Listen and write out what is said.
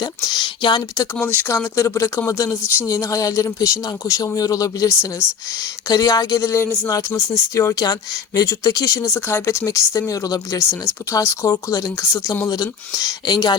Yani bir takım alışkanlıkları bırakamadığınız için yeni hayallerin peşinden koşamıyor olabilirsiniz. Kariyer gelirlerinizin artmasını istiyorken mevcuttaki işinizi kaybetmek istemiyor olabilirsiniz. Bu tarz korkuların, kısıtlamaların engel.